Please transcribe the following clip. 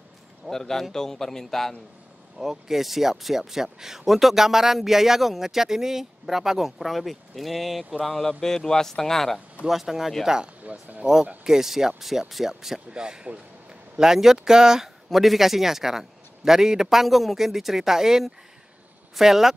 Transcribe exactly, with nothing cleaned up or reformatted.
Oke. Tergantung permintaan. Oke, siap, siap, siap. Untuk gambaran biaya, Gong, ngecat ini berapa, Gong? Kurang lebih? Ini kurang lebih dua setengah lah. Dua setengah juta. Ya, dua setengah juta. Oke, siap, siap, siap, siap. Sudah full. Lanjut ke modifikasinya sekarang. Dari depan, Gong, mungkin diceritain velg.